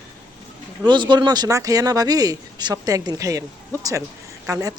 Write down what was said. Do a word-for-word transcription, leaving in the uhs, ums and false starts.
রোজ গরুর মাংস না খাইয়া না ভাবি, সপ্তাহে একদিন খাইয়েন, বুঝছেন? কারণ এত।